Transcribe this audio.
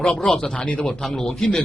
รอบๆสถานีตำรวจทางหลวงที่